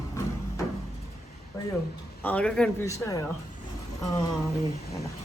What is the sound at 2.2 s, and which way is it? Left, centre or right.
A woman's voice, centre.